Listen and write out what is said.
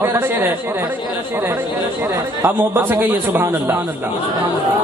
शेर है, आप मोहब्बत से कहिए सुभान अल्लाह।